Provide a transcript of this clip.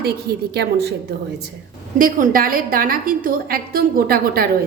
দেখিয়ে দিই কেমন সেদ্ধ হয়েছে। দেখুন, ডালের দানা কিন্তু একদম গোটা গোটা রয়েছে।